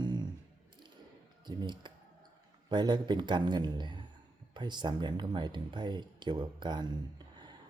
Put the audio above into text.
จะมี ใบแรกก็เป็นการเงินเลยไพ่สามเหรียญก็หมายถึงไพ่เกี่ยวกับการ